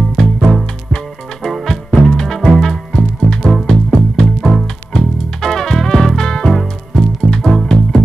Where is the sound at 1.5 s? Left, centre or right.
Centre.